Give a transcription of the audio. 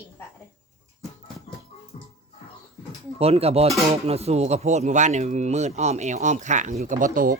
ฝนก็บ่ตกเนาะ สู่กะโพด มื้อวานนี่มืดอ้อมแอวอ้อมข้างอยู่ก็บ่ตก